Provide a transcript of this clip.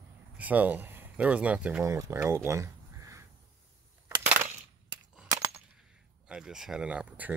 So there was nothing wrong with my old one. I just had an opportunity.